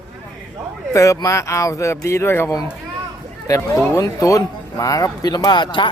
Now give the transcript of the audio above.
เสิร์ฟมาเอาเสิร์ฟดีด้วยครับผม แต่0-0มาครับปิลาบ้าชะ